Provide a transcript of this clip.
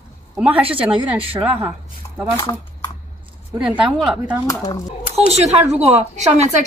我们还是剪的有点迟了哈，老爸说有点耽误了，被耽误了。后续它如果上面再。